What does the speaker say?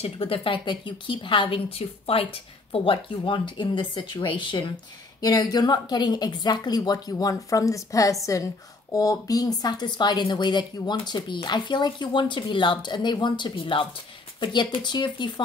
With the fact that you keep having to fight for what you want in this situation. You know, you're not getting exactly what you want from this person or being satisfied in the way that you want to be. I feel like you want to be loved and they want to be loved, but yet the two of you